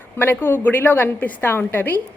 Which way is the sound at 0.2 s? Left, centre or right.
Left.